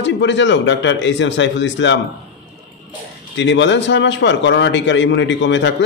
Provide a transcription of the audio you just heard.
পরিচালক doctor HM Saiful Islam. তিনি বলেন, 6 মাস পর করোনা টিকার ইমিউনিটি কমে থাকলে